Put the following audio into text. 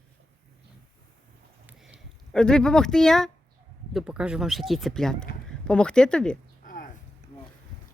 Тобі помогти я? Йду покажу вам ще ті цеплята. Помогти тобі?